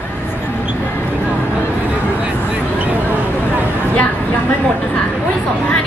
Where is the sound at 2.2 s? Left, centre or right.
Right.